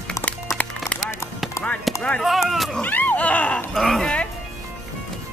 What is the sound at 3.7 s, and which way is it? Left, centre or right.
Speech, centre.